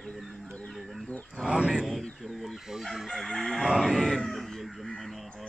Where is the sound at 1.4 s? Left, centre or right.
Centre.